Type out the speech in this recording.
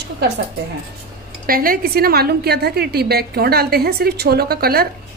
कर सकते हैं। पहले किसी ने मालूम किया था कि टी बैग क्यों डालते हैं, सिर्फ छोलों का कलर।